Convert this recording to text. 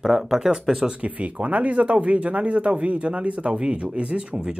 Para aquelas pessoas que ficam, analisa tal vídeo, analisa tal vídeo, analisa tal vídeo, existe um vídeo.